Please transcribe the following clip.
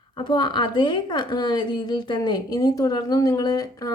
അപ്പോൾ അതേ രീതിയിൽ തന്നെ ഇനി തുടർന്നും നിങ്ങൾ.